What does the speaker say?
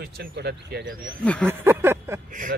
Question को रद्द किया जाए भैया।